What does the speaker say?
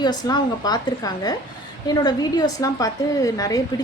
வீடியோஸ்லாம் அவங்க பார்த்துருக்காங்க. என்னோடய வீடியோஸ்லாம் பார்த்து நிறைய.